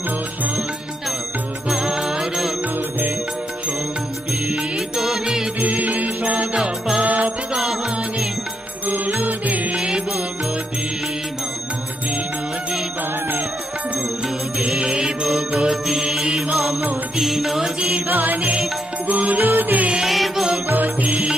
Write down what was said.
সন্তাপ বারক হে, শঙ্কিত হৃদি সদা পাপ দহনে, গুরুদেব গতি মম দীন জীবনে, গুরুদেব গতি মম দীন জীবনে, গুরুদেব গতি।